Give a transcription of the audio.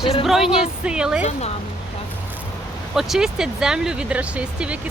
Збройні сили За нами. Так. Очистять землю від рашистів, які